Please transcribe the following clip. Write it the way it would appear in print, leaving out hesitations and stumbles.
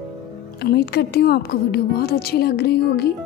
उम्मीद करती हूँ आपको वीडियो बहुत अच्छी लग रही होगी।